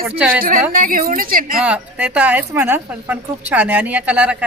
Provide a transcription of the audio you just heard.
पुढच्या वेळेस मिस्टरांना घेऊनच येणार. हा, ते तर आहेच म्हणा, पण पण खूप छान आहे आणि या कला.